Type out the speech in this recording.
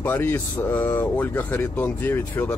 Борис, Ольга Харитон 9, Федор.